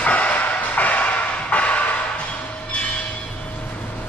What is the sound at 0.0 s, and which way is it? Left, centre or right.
Music, left.